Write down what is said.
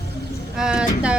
At